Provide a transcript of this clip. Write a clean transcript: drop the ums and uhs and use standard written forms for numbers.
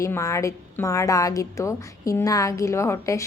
ಮಾಡಾಗಿತ್ತು, ಇನ್ನೂ ಆಗಿಲ್ವ ಹೊಟ್ಟೆ.